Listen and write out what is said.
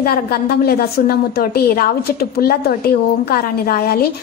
గంధం లేదా సున్నముతోటి రావి చెట్టు పుల్లతోటి ఓంకారాన్ని రాయాలి.